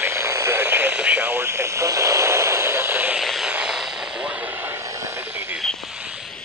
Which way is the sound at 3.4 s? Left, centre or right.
Centre.